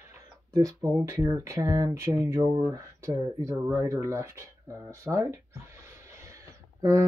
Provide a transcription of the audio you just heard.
This bolt here can change over to either right or left side.